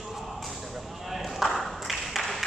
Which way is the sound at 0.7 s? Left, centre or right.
Centre.